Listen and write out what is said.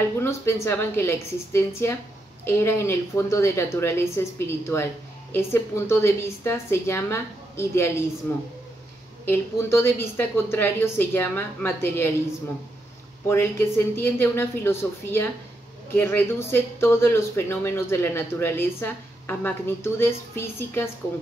Algunos pensaban que la existencia era en el fondo de naturaleza espiritual. Ese punto de vista se llama idealismo. El punto de vista contrario se llama materialismo, por el que se entiende una filosofía que reduce todos los fenómenos de la naturaleza a magnitudes físicas.